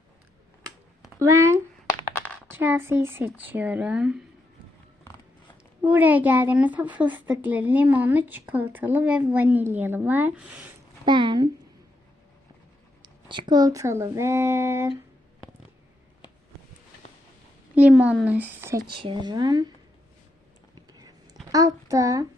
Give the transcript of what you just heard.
Ben kaseyi seçiyorum. Buraya geldiğimizde fıstıklı, limonlu, çikolatalı ve vanilyalı var. Ben çikolatalı ve limonlu seçiyorum. Altta.